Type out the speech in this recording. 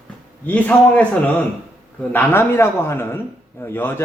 이 상황에서는 그 나나미라고 하는 여자.